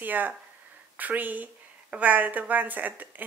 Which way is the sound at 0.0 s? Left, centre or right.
Right.